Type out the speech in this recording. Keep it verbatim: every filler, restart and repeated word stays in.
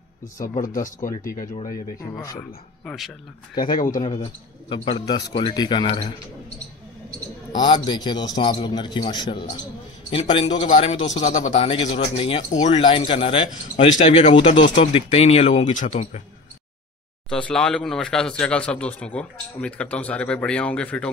ज़बरदस्त क्वालिटी का जोड़ा ये देखें माशाल्लाह। माशाल्लाह। कैसा कबूतर है फैज़ान? ज़बरदस्त क्वालिटी का नर है। आँख देखिए दोस्तों आप लोग नर की माशाल्लाह। इन परिंदों के बारे में दोस्तों ज़्यादा बताने की ज़रूरत नहीं है, ओल्ड लाइन का नर है और इस टाइप के कबूतर दोस्तों अब दिखते ही नहीं है लोगों की छतों पे। तो अस्सलाम वालेकुम, नमस्कार, सत श्री अकाल सब दोस्तों को। उम्मीद करता हूँ सारे भाई बढ़िया होंगे, फिट होंगे।